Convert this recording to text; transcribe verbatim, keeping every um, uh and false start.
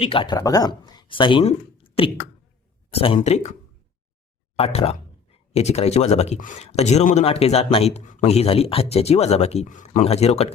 त्रिक अठरा. बघा, साहीन त्रिक, साहीन त्रिक अठरा याची करायची वजाबाकी. आता झिरोमधून आठ काही जात नाहीत, मग ही झाली हातच्याची वजाबाकी. मग हा झिरो कट.